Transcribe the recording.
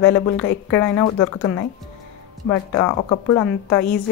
అవైలబుల్గా ఎక్కడైనా దొరుకుతున్నాయి. బట్ ఒకప్పుడు అంత ఈజీ.